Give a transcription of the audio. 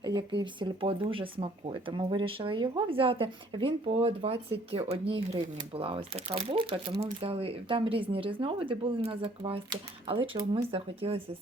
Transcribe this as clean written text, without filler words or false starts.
Який в Сільпо дуже смакує. Тому вирішила його взяти. Він по 21 гривні була ось така булка, тому взяли. Там різні різновиди були на заквасці, але чомусь захотілося.